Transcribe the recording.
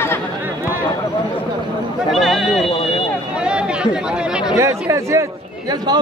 Yes, yes, yes, yes.